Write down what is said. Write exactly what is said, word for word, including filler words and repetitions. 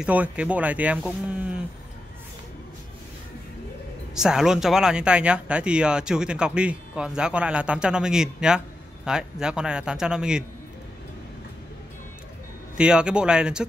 Thôi cái bộ này thì em cũng xả luôn cho bác là nhanh tay nhá. Đấy thì uh, trừ cái tiền cọc đi, còn giá còn lại là tám trăm năm mươi nghìn nhá. Đấy, giá còn lại là tám trăm năm mươi nghìn. Thì uh, cái bộ này lần trước.